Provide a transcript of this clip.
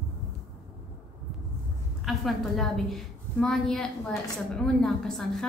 عفوا طلابي، 78 ناقصا.